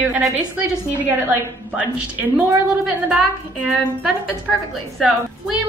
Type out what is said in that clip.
And I basically just need to get it like bunched in more a little bit in the back, and then it fits perfectly. So we